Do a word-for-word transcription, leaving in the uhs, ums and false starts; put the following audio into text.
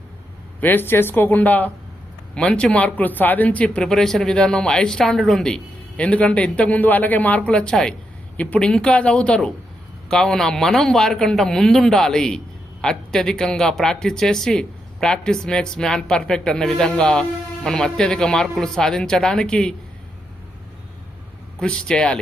Waste చేసుకోకుండా మంచి మార్కులు సాధించి ప్రిపరేషన్ విధానం హై స్టాండర్డ్ ఉంది. ఎందుకంటే ఇంతకుముందు వాళ్ళకే మార్కులు వచ్చాయి, ఇప్పుడు ఇంకా చదువుతారు. కావున మనం వారికంటే ముందుండాలి. అత్యధికంగా ప్రాక్టీస్ చేసి, "Practice makes man perfect" అన్న విధంగా మనం అత్యధిక మార్కులు సాధించడానికి కృషి చేయాలి.